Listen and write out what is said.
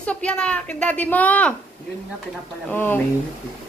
Soup yan ah, kay daddy mo. Yun nga, pinapalamig. Oh. Mainit eh.